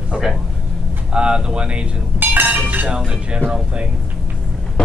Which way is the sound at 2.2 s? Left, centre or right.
Right.